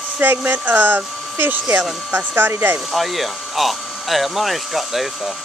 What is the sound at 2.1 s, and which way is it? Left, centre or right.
Speech, right.